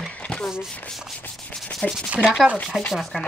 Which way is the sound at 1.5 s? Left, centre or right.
Centre.